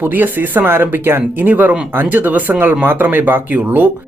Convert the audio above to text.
പുതിയ സീസൺ ആരംഭിക്കാൻ ഇനി വെറും 5 ദിവസങ്ങൾ മാത്രമേ ബാക്കിയുള്ളൂ.